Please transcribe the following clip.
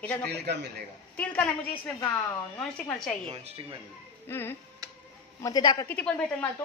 इधर. स्टील का मिलेगा. स्टील का नहीं, मुझे इसमें नॉन स्टिक मला चाहिए. नॉन स्टिक में मिलेगा. मग ते दाखवा, किती पण भेटेल मला तो.